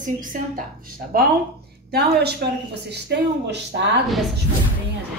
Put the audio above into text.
Centavos, tá bom? Então, eu espero que vocês tenham gostado dessas comprinhas.